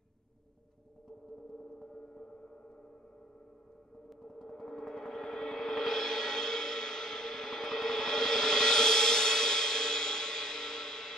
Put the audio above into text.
(no speech)